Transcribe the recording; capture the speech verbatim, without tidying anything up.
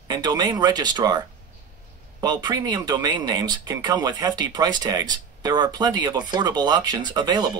And domain registrar. While premium domain names can come with hefty price tags, there are plenty of affordable options available.